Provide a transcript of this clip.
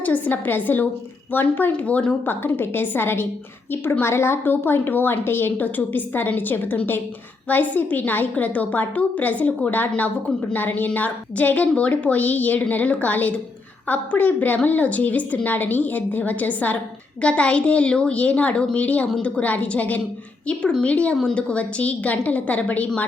చూసిన ప్రజలు 1.0ను పక్కన పెట్టేశారని, ఇప్పుడు మరలా 2.0 అంటే ఏంటో చూపిస్తారని చెబుతుంటే వైసీపీ నాయకులతో పాటు ప్రజలు కూడా నవ్వుకుంటున్నారని అన్నారు. జగన్ ఓడిపోయి 7 నెలలు కాలేదు, అప్పుడే భ్రమల్లో జీవిస్తున్నాడని ఎద్దేవా చేశారు. గత 5 ఏళ్లు ఏనాడు మీడియా ముందుకు రాని జగన్ ఇప్పుడు మీడియా ముందుకు వచ్చి గంటల తరబడి.